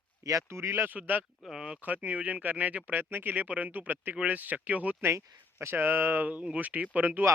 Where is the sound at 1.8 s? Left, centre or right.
Right.